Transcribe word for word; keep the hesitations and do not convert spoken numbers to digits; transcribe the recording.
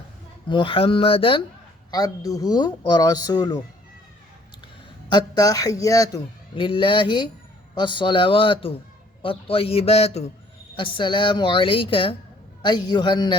মুহাম্মাদান আবদুহু ওয়া রাসূলুহু। আত্তাহিয়াতু লিল্লাহি ওয়াস-সালাওয়াতু ওয়াত-তাইয়্যিবাতু। আসসালামু আলাইকা আইয়ুহান।